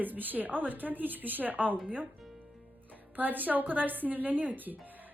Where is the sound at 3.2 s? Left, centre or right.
Right.